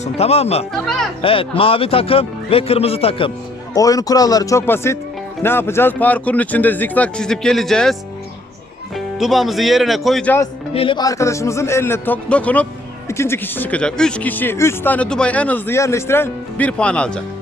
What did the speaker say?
Tamam mı? Tamam. Evet, mavi takım ve kırmızı takım. Oyun kuralları çok basit. Ne yapacağız? Parkurun içinde zikzak çizip geleceğiz. Dubamızı yerine koyacağız. Gelip arkadaşımızın eline dokunup ikinci kişi çıkacak. 3 kişi 3 tane dubayı en hızlı yerleştiren bir puan alacak.